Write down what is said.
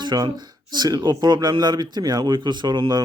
Şu an o problemler bitti mi yani uyku sorunları?